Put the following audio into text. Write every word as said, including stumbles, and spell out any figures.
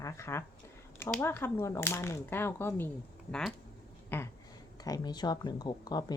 นะคะ เพราะว่าคำนวณออกมา หนึ่งเก้า ก็มีนะ อ่ะ ใครไม่ชอบ หนึ่งหก ก็เป็น